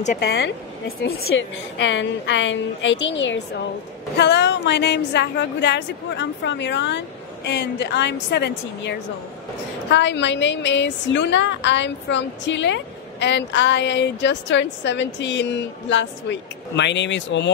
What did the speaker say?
Japan. Nice to meet you. And I'm 18 years old. Hello, my name is Zahra Goudarzipour. I'm from Iran and I'm 17 years old. Hi, my name is Luna. I'm from Chile and I just turned 17 last week. My name is Omar.